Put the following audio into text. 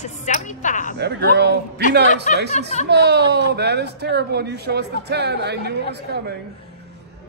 To 75. That a girl. Be nice, nice and small. That is terrible. And you show us the 10. I knew it was coming.